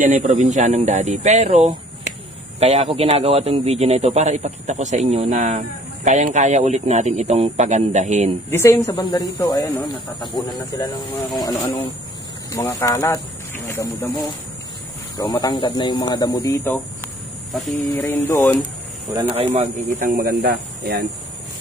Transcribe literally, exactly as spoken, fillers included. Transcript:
Yan ay Probinsyanong Daddy. Pero, kaya ako ginagawa tong video na ito para ipakita ko sa inyo na kayang-kaya ulit natin itong pagandahin. The same sa banda rito, ayan o, natatabunan na sila ng mga kung ano-anong mga kalat, mga damo-damo. So matangkad na yung mga damo dito. Pati rin doon, wala na kayong makikitang maganda. Ayan.